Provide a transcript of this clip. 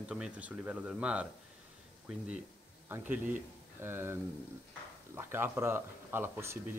Metri sul livello del mare, quindi anche lì la capra ha la possibilità.